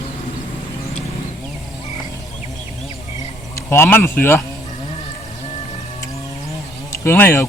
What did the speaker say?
หอมมันเสือ เครื่องในก็